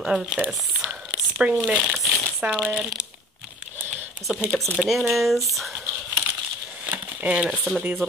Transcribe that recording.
Of this spring mix salad. I also picked up some bananas and some of these little